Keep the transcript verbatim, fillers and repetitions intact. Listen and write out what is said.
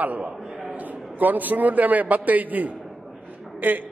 La kon suñu demee ba tey jii. Et.